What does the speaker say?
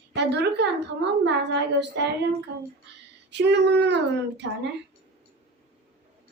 Ya Dorukhan, tamam, ben sana göstereceğim kanka. Şimdi bundan alalım bir tane.